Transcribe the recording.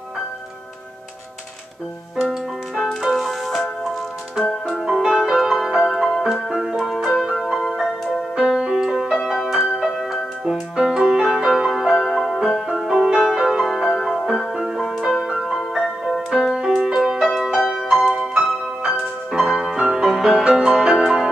(no speech)